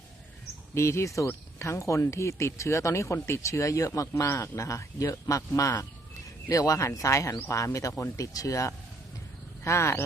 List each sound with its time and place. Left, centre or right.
0.7 s speech: left